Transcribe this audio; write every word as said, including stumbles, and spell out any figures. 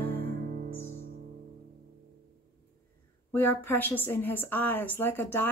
We are precious in his eyes, like a diamond.